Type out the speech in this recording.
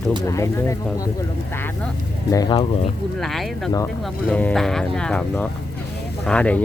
ธุบุญนำเด้อครับ หลวงตาเนาะ ไหนครับผม มีบุญหลายเรา เนาะ ได้มาบุญหลวงตา แม่น จ้ะ ครับเนาะหาได้